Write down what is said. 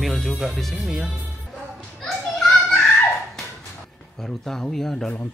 Juga di sini ya. Baru tahu ya ada.